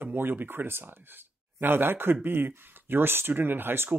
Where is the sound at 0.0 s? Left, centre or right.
Right.